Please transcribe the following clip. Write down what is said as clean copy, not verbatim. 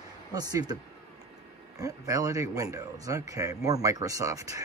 Let's see if the validate Windows. Okay, more Microsoft.